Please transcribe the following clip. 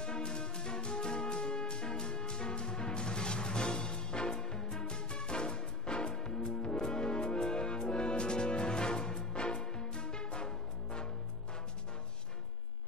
(no speech)